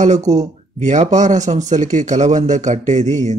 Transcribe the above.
వ్యాపార సంస్థలకి కలబంద కట్టేది.